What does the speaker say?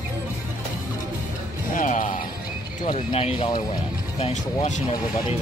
$290 win. Thanks for watching, everybody.